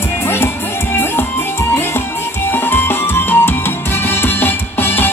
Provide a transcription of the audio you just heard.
เฮ้ยเฮ้ยเฮ้ยเฮ้ยเฮ้ยเฮ้ย